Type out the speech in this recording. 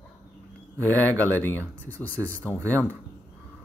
É, galerinha, não sei se vocês estão vendo.